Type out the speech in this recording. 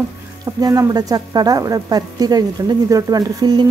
അപ്പോൾ ഞാൻ നമ്മുടെ ചക്കട ഇവിടെ പരത്തി കഴിഞ്ഞിട്ടുണ്ട്. ഇനി ഇതിലോട്ട് വേണ്ട ഫില്ലിങ്.